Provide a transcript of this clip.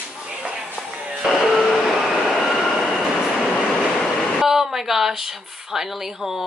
Oh my gosh, I'm finally home.